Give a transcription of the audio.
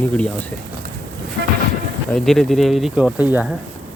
નીકળી આવશે. હવે ધીરે ધીરે રિકવર થઈ જશે.